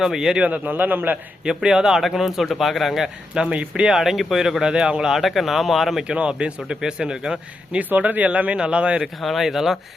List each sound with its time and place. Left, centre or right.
0.0 s speech: centre
0.4 s a man's voice: right
0.7 s a man's voice: right
1.5 s speech: centre
3.4 s speech: right
3.9 s speech: centre
5.1 s speech: centre
6.1 s speech: right
7.8 s speech: right
8.5 s speech: right
9.2 s speech: centre